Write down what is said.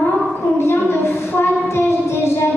Combien de fois t'ai-je déjà